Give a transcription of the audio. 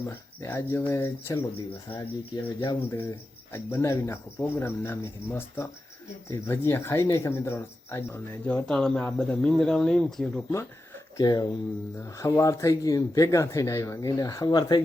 તે આજે હવે છેલ્લો દિવસ, આજે કે હવે જાવું તો આજ બનાવી નાખો પ્રોગ્રામ નામેથી મસ્ત. તે ભજીયા ખાઈ નાખ્યા મિત્રો આજ. અને જો અટાણ અમે આ બધા મીંદડાને એમ થયું ટૂંકમાં કે સવાર થઈ ગયું એમ ભેગા થઈને આવ્યા, એટલે સવાર થઈ.